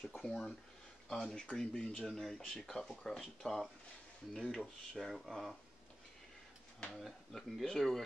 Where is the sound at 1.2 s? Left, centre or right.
Centre.